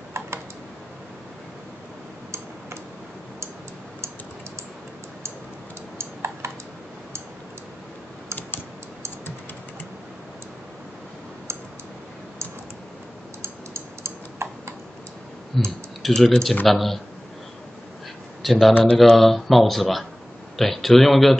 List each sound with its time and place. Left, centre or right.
0.2 s typing: right
5.9 s typing: right
13.4 s typing: right
15.5 s clicking: centre
16.1 s speech: centre
18.4 s speech: centre